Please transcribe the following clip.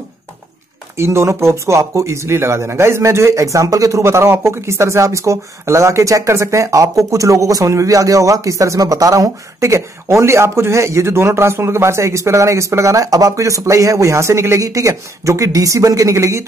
इन दोनों प्रोब्स को आपको इजीली लगा देना। गाइज मैं जो है एग्जांपल के थ्रू बता रहा हूं आपको कि किस तरह से आप इसको लगा के चेक कर सकते हैं। आपको कुछ लोगों को समझ में भी आ गया होगा किस तरह से मैं बता रहा हूं, ठीक है। ओनली आपको जो है ये जो दोनों ट्रांसफार्मर के बाहर से एक इस पे लगाना है, एक इस पे लगाना है। अब आपकी जो सप्लाई है वो यहां से निकलेगी, ठीक है, जो कि डीसी बन के निकलेगी।